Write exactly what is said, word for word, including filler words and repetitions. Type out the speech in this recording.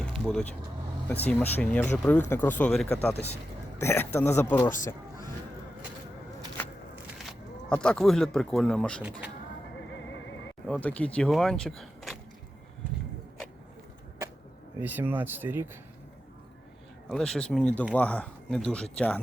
Будуть на цій машині. Я вже привик на кросовері кататись. Та на запорожці. А так вигляд прикольної машинки. Отакий тігуанчик. вісімнадцятий рік. Але щось мені до вага не дуже тягне.